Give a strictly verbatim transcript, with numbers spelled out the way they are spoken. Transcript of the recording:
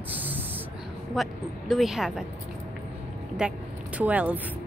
What do we have at deck twelve?